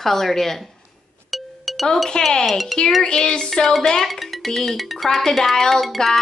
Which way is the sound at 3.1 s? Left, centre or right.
Left.